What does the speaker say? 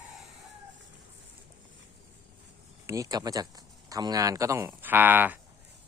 นี้กลับมาจากทำงานก็ต้องพา